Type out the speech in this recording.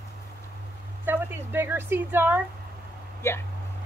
Is that what these bigger seeds are? Yeah.